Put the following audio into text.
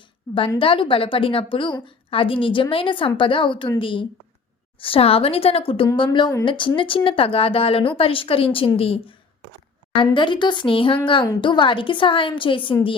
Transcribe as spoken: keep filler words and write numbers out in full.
బంధాలు బలపడినప్పుడు అది నిజమైన సంపద అవుతుంది. శ్రావణి తన కుటుంబంలో ఉన్న చిన్న చిన్న తగాదాలను పరిష్కరించింది. అందరితో స్నేహంగా ఉంటూ వారికి సహాయం చేసింది.